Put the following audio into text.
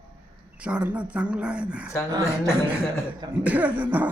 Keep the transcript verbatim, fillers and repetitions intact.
चारला चांगला आहे ना. चांगलं आहे ना. देवाचं नाव.